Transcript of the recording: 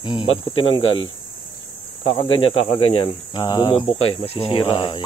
Ba't ko tinanggal? Kakaganyan, kakaganyan. Bumubuka eh, masisira eh.